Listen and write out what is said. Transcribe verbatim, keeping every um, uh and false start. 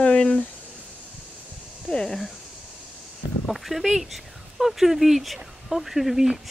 Going there. Off to the beach, off to the beach, off to the beach.